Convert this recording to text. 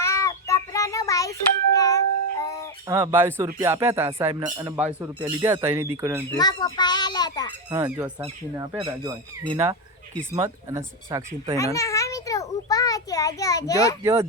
આ કપડાનો 2200 રૂપિયા. હા, 2200 રૂપિયા આપ્યા હતા સાહેબને અને 2200 રૂપિયા લીધા હતા એની દીકરીઓને ડ્રેસ. મારા પપ્પાએ આલ્યા હતા. હા, જો સાક્ષીને આપ્યા હતા. જો હિના, કિસ્મત અને સાક્ષી તૈના. અને હા મિત્રો, ઉપર હતી આજે. જો જો.